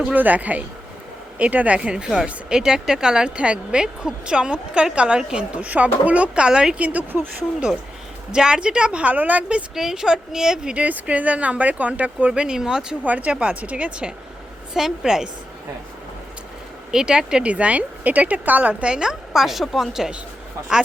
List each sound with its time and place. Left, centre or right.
0.0 s speech: right
1.8 s speech: centre
6.7 s speech: right
8.3 s speech: centre
9.7 s speech: centre
10.8 s speech: right
13.1 s speech: right
14.7 s speech: centre
16.9 s speech: centre